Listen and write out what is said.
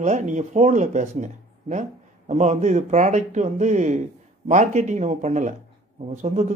நீங்கள் ஃபோனில் பேசுங்க. ஏன்னா நம்ம வந்து இது ப்ராடக்ட்டு வந்து மார்க்கெட்டிங் நம்ம பண்ணலை, நம்ம சொந்தத்துக்கு.